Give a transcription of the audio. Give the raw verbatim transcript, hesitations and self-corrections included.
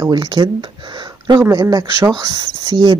أو الكذب، رغم أنك شخص سيادي.